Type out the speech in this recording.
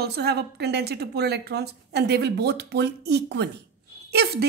Also have a tendency to pull electrons, and they will both pull equally. If they